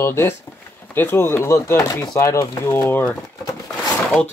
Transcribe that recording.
So this will look good beside of your